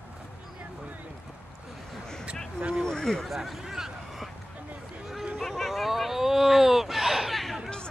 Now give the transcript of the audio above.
What do you think? Sammy was your back. Oh.